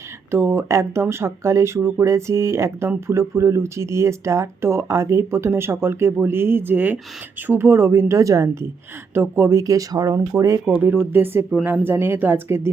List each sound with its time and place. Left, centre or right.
0.3 s speech: right
9.1 s speech: right
10.7 s speech: right